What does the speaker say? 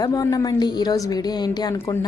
బాగున్నామండి. ఈరోజు వీడియో ఏంటి అనుకుంటున్నారు?